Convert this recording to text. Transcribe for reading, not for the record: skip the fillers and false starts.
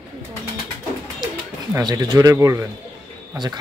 আচ্ছা, একটু জোরে বলবেন। আচ্ছা।